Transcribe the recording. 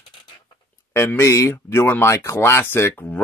And me doing my classic